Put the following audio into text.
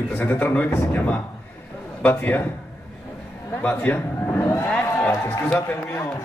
Presente tra noi, che si chiama Batia. Batia? Batia. Scusate il mio.